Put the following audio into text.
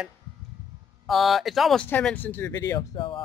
It's almost 10 minutes into the video, so.